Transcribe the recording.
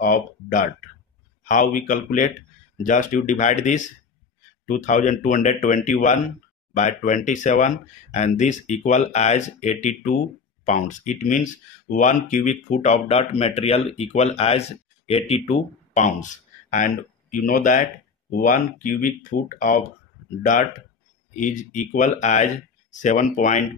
of dirt. How we calculate? Just you divide this 2221 by 27 and this equal as 82 pounds. It means 1 cubic foot of dirt material equal as 82 pounds. And you know that 1 cubic foot of dirt is equal as 7.